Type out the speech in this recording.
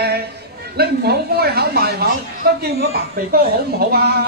你唔好開口埋口，都叫我白鼻哥好唔好啊？